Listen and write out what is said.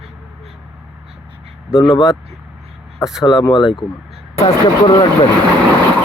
ধন্যবাদ। আসসালামু আলাইকুম। সাবস্ক্রাইব করে রাখবেন।